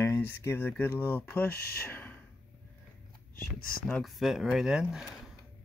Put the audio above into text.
And just give it a good little push. Should snug fit right in.